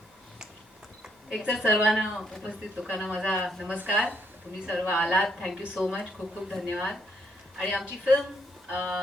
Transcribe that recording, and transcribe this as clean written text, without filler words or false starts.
एकतर सर्वांना, उपस्थित लोकांना माझा नमस्कार. तुम्ही सर्व आलात, thank you so much, खूप खूप धन्यवाद. आणि आमची फिल्म.